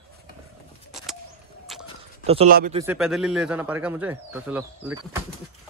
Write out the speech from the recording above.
तो चलो अभी तो इसे पैदल ही ले जाना पड़ेगा मुझे। तो चलो।